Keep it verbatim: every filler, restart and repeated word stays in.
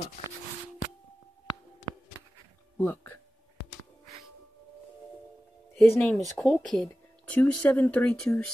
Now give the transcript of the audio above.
Look. His name is Cool Kid two seven three two.